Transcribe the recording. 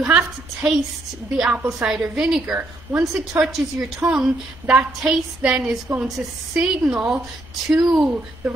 You have to taste the apple cider vinegar. Once it touches your tongue, that taste then is going to signal to the